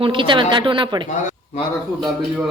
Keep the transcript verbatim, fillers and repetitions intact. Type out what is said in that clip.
Phone ખીચામાં કાઢવો ના પડે. મારા મારા શું દાબેલી વાળા.